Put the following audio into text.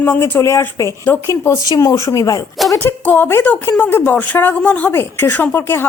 দক্ষিণবঙ্গে চলে আসবে দক্ষিণ পশ্চিম মৌসুমী বায়ু। তবে ঠিক কবে দক্ষিণবঙ্গে বর্ষার আগমন হবে সে সম্পর্কে।